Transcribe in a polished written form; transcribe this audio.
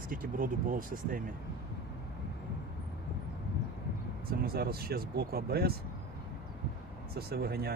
Скільки бруду було в системі. Це ми зараз ще з блоку АБС це все виганяємо.